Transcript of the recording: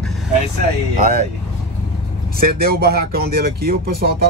É isso aí, é isso aí. Cedeu o barracão dele aqui, o pessoal tá